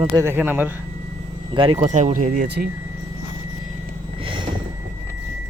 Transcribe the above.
দেখেন আমার গাড়ি কোথায় উঠিয়ে দিয়েছি।